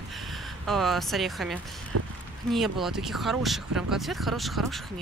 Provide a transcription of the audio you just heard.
С орехами. Не было таких хороших прям конфет, хороших-хороших не.